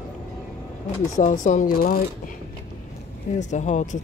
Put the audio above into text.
Hope you saw something you like. Here's the halter.